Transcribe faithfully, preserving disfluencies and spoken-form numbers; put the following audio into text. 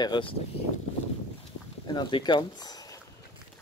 Rustig. En aan die kant.